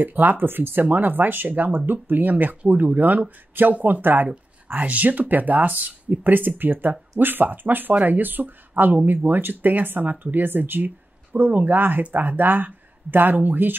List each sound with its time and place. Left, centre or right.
0.0 s speech: right